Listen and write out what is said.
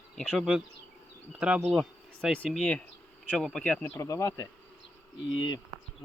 Якщо б треба було з цієї сім'ї пчолопакет не продавати і.